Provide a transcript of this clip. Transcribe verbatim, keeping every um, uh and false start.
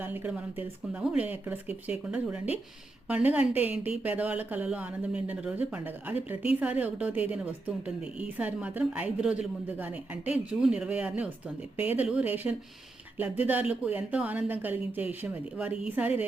ఇక్కడ మనం తెలుసుకుందాము. వీడియోని ఎక్కడ స్కిప్ చేయకుండా చూడండి. పండుగ అంటే ఏంటి? పేదవాళ్ళ కళ్ళలో ఆనందం నిండిన రోజు పండుగ. అది ప్రతిసారి ఒకటో తేదీన వస్తూ ఉంటుంది. ఈసారి మాత్రం ఐదు రోజుల ముందుగానే, అంటే జూన్ ఇరవై ఆరునే వస్తుంది. పేదలు, రేషన్ లబ్ధిదారులకు ఎంతో ఆనందం కలిగించే విషయం ఇది. వారు ఈసారి.